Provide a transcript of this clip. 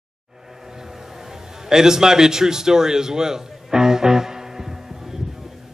Hey, this might be a true story as well.